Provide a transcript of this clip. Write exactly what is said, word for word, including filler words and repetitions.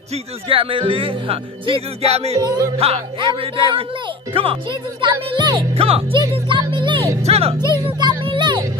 Jesus got me lit. Huh. Jesus got me lit. Ha. Every day we lit. Come on. Jesus got me lit. Come on. Jesus got me lit. Turn up. Jesus got me lit.